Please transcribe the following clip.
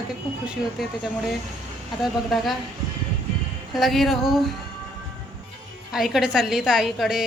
ते खूप खुशी होते. त्याच्यामुळे आता बघदा का लगे रहो. आईकडे चालली तर आईकडे.